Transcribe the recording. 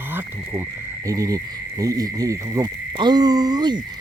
ดท่านผู้ชมนี่นี่นี่นี่อีกนี่อีกท่านผู้ชมเอ้ย